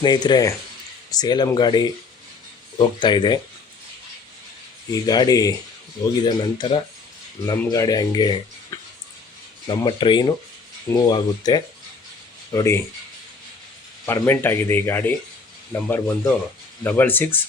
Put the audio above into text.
ಸ್ನೇಹಿತರೆ, ಸೇಲಂ ಗಾಡಿ ಹೋಗ್ತಾ ಇದೆ. ಈ ಗಾಡಿ ಹೋಗಿದ ನಂತರ ನಮ್ಮ ಗಾಡಿ ಹಂಗೆ ನಮ್ಮ ಟ್ರೈನು ಮೂವ್ ಆಗುತ್ತೆ. ನೋಡಿ, ಪರ್ಮನೆಂಟ್ ಆಗಿದೆ ಈ ಗಾಡಿ. ನಂಬರ್ ಬಂದು 66.